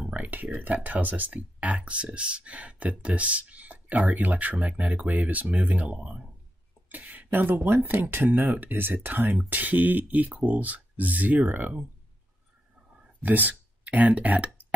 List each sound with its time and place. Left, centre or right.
0.1 s speech: right
6.9 s a sound: right
7.6 s speech: right
13.2 s speech: right